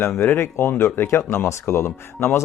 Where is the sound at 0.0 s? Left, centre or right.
Left.